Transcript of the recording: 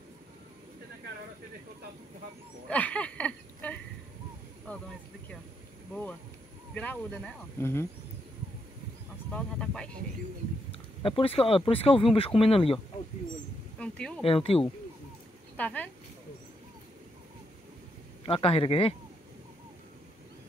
Ó, dá esse daqui, ó. Boa. Graúda, né, ó. Uhum. Nosso balde já tá quase cheio. É por isso que eu vi um bicho comendo ali, ó. Um tio? É, um tio. Tá vendo? A carreira, quer ver?